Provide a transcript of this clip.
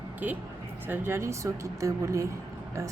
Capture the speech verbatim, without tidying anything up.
Okay, satu jari, so kita boleh.